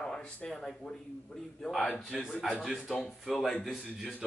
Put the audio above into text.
I don't understand. Like, what are you doing? I just don't feel like this is just